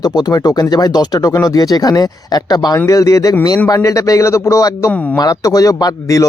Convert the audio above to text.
তো প্রথমে টোকেন দিয়েছে ভাই, 10টা টোকেনও দিয়েছে এখানে। একটা বান্ডেল দিয়ে দেখ, মেন বান্ডেলটা পেয়ে গেলে তো পুরো একদম মারাত্মক হয়ে যাবে, বাট দিল।